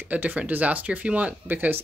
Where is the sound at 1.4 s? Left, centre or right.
Right.